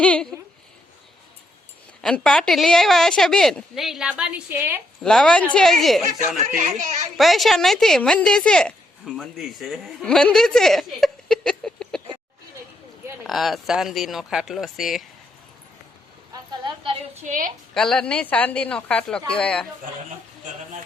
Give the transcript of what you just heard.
અને પાટી લઈ આવ્યા આશા બેન? નહીં, લાવવાની છે. લાવવાની છે હજી. પૈસા નથી. પૈસા નથી, મંદી છે. મંદી છે. મંદી છે. આ ચાંદીનો ખાટલો છે. આ કલર કર્યો છે. કલર નહીં, ચાંદીનો ખાટલો કહેવાય આ. કલરના.